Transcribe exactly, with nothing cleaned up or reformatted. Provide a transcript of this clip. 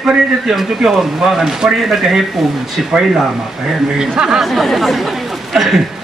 Pare de tiang chu ke hon wa kan pare na ka he pu sipai la ma ka he me.